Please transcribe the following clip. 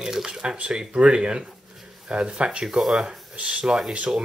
It looks absolutely brilliant. The fact you've got a slightly sort of